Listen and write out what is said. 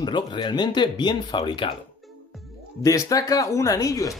Un reloj realmente bien fabricado. Destaca un anillo.